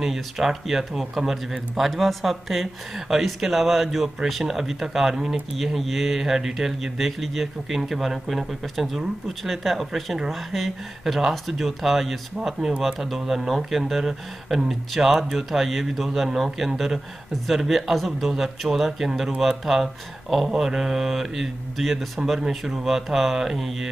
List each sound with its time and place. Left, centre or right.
0.0 s speech: centre
5.8 s speech: centre
12.5 s speech: centre
12.8 s speech: centre